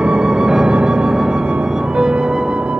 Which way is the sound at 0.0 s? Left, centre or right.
Centre.